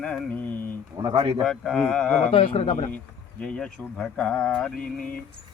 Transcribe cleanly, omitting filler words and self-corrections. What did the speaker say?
జనని మొత్తం వేసుకుని జయ శుభకారిణి.